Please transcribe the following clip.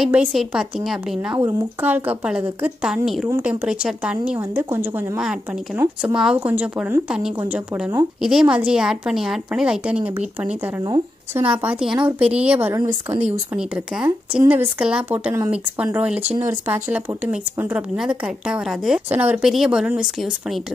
Side by side பார்த்தீங்க அப்படின்னா ஒரு 3/4 கப் அளவுக்கு தண்ணி, ரூம் டெம்பரேச்சர் தண்ணி வந்து கொஞ்சம் கொஞ்சமாக ஆட் பண்ணிக்கணும். ஸோ மாவு கொஞ்சம் போடணும், தண்ணி கொஞ்சம் போடணும். இதே மாதிரி ஆட் பண்ணி ஆட் பண்ணி லைட்டாக நீங்கள் பீட் பண்ணி தரணும். ஸோ நான் பார்த்தீங்கன்னா ஒரு பெரிய பலூன் விஸ்க் வந்து யூஸ் பண்ணிகிட்டு இருக்கேன். சின்ன விஸ்கெல்லாம் போட்டு நம்ம மிக்ஸ் பண்ணுறோம், இல்லை சின்ன ஒரு ஸ்பேச்சுலா போட்டு மிக்ஸ் பண்ணுறோம் அப்படின்னா அது கரெக்டாக வராது. ஸோ நான் ஒரு பெரிய balloon whisk use பண்ணிட்டு